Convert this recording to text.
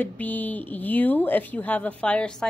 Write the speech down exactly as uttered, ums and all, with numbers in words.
Could be you if you have a fire sign.